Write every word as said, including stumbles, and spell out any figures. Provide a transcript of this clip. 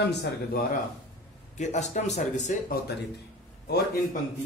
सर्ग द्वारा के अष्टम सर्ग से अवतरित है और इन पंक्तियों।